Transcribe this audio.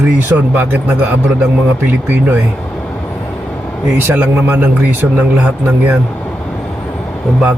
Reason bakit nag-abroad ang mga Pilipino eh. Eh, isa lang naman ang reason ng lahat ng yan. Kung bakit.